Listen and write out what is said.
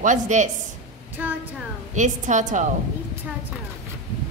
What's this? Turtle. It's turtle. It's turtle.